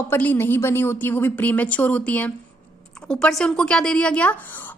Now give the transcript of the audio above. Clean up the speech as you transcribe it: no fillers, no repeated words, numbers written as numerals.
Properly नहीं बनी होती है, वो भी प्रीमेच्योर होती है। ऊपर से उनको क्या दे दिया गया?